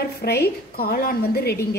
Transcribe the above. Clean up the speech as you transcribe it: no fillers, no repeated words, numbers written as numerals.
Fry காளான் வந்து ரெடிங்க.